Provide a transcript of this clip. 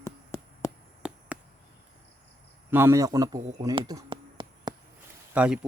Mamaya ko na po kukunin ito. Tayo po.